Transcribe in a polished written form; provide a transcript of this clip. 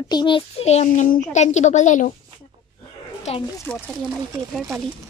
में से हमने 10 की बबल ले लो। कैंडीज बहुत सारी हमारी फेवरेट वाली।